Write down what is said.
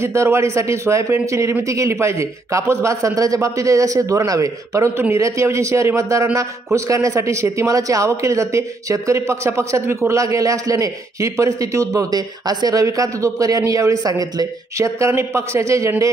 दरवाढीसाठी सोयाबीनची निर्मिती केली पाहिजे. कापूस, भात, संत्र्याच्या बाबतीत असे धोरण हवे. परंतु निर्यातीऐवजी शहरी मतदारांना खुश करण्यासाठी शेतीमालाची आवक केली जाते. शेतकरी पक्षापक्षात विखुरला गेले असल्याने ही परिस्थिती उद्भवते, असे रविकांत तुपकर यांनी यावेळी सांगितले. शेतकऱ्यांनी पक्षाचे झेंडे.